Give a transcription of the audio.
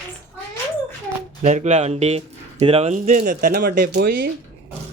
இதில் இருக்குல்ல வண்டி, இதில் வந்து இந்த தென்னை மட்டையை போய்.